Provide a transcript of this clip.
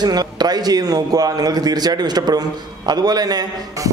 നിങ്ങൾ ട്രൈ ചെയ്ത് നോക്കുക, നിങ്ങൾക്ക് തീർച്ചയായിട്ടും ഇഷ്ടപ്പെടും. അതുപോലെ തന്നെ.